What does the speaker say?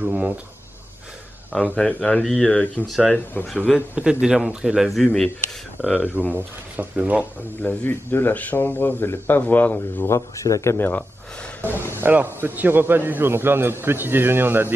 Je vous montre. Un lit king size. Donc je vous ai peut-être déjà montré la vue, mais je vous montre tout simplement la vue de la chambre. Vous n'allez pas voir, donc je vais vous rapprocher la caméra. Alors, petit repas du jour. Donc là, on est au petit déjeuner, on a des